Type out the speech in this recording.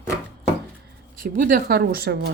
Чи буде хороше?